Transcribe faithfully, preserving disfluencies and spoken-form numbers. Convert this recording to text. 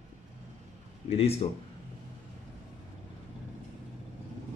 Y listo.